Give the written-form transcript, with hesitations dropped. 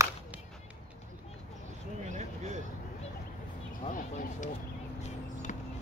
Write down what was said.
Swinging that good. I don't think so.